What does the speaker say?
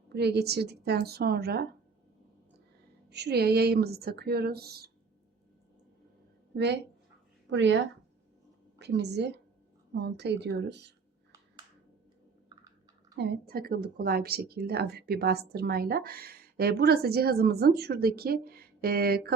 Buraya geçirdikten sonra şuraya yayımızı takıyoruz ve buraya ipimizi monte ediyoruz. Evet, takıldı kolay bir şekilde hafif bir bastırmayla. Burası cihazımızın şuradaki.